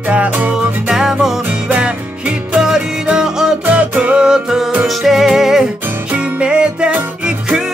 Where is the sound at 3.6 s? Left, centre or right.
Right; by 5.6 s centre.